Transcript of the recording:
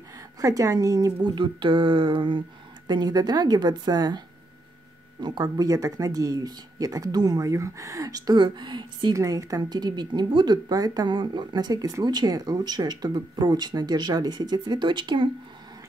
Хотя они не будут до них дотрагиваться, ну, как бы я так надеюсь, я так думаю, что сильно их там теребить не будут, поэтому, ну, на всякий случай лучше, чтобы прочно держались эти цветочки.